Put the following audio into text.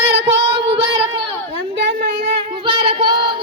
हो, मुबारक हो. रमजान महिना मुबारक हो.